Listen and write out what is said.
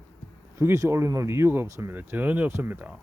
두 개씩 올려놓을 이유가 없습니다. 전혀 없습니다.